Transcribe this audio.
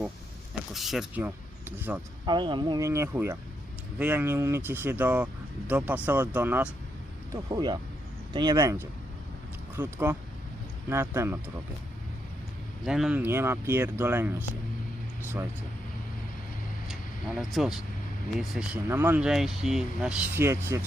Jako w sierpniu zlot. Ale ja mówię nie chuja. Wy jak nie umiecie się dopasować do nas, to chuja. To nie będzie. Krótko na temat robię. Ze mną nie ma pierdolenia się. Słuchajcie. No ale cóż, wy jesteście najmądrzejsi na świecie.